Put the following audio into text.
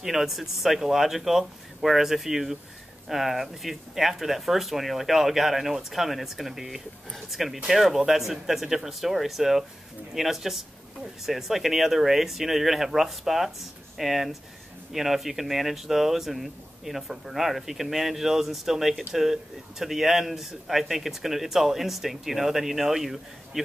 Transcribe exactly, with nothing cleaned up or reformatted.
You know, it's it's psychological. Whereas if you uh, if you after that first one, you're like, oh God, I know what's coming. It's gonna be it's gonna be terrible. That's a, that's a different story. So, you know, it's just like you say, it's like any other race. You know, you're gonna have rough spots, and you know, if you can manage those, and you know, for Bernard, if he can manage those and still make it to to the end, I think it's gonna it's all instinct. You know, then you know you you.